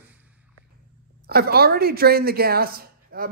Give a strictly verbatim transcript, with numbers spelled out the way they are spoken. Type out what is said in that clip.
I've already drained the gas.